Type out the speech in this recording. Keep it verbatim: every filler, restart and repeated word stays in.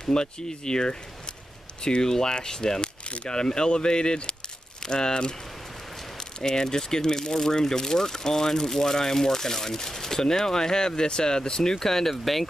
Much easier to lash them. We got them elevated, um, and just gives me more room to work on what I am working on. So now I have this, uh, this new kind of bank.